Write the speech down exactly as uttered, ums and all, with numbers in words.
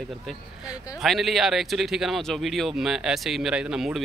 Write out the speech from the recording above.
करते। फाइनली यार एक्चुअली ठीक है ना, जो वीडियो मैं ऐसे ही मेरा इतना मूड।